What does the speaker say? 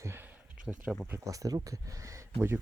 Щось треба прикласти руки. Бо.